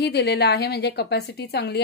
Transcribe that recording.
दिलेला आहे, म्हणजे कपॅसिटी चांगली.